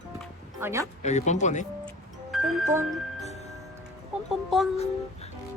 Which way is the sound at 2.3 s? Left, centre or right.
Centre.